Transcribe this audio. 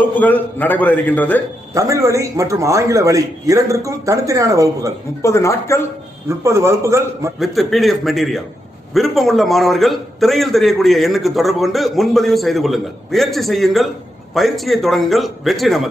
வகுப்புகள் நடைபெற இருக்கின்றது. தமிழ் வழி மற்றும் ஆங்கில வழி இரண்டிற்கும் தனித்தனியான வகுப்புகள். 30 நாட்கள் 30 வகுப்புகள் with PDF material. விருப்பமுள்ள மாணவர்கள் திரையில் தெரியக்கூடிய எண்ணுக்கு தொடர்பு கொண்டு முன்பதிவு செய்து கொள்ளுங்கள். முயற்சி செய்யுங்கள், பயிற்சியை தொடங்குங்கள், வெற்றி நமது.